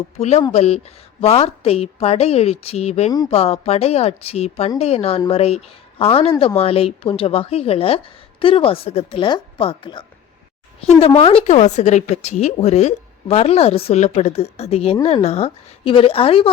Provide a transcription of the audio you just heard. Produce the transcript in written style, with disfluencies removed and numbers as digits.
புலம்பல், வார்த்தை, படையெழுச்சி, வெண்பா, படையாட்சி, பண்டைய நான்மறை, ஆனந்த மாலை போன்ற வகைகளை திருவாசகத்துல பார்க்கலாம். இந்த மாணிக்க வாசகரை பற்றி ஒரு வரலாறு சொல்லப்படுது. அது என்னன்னா, இவர்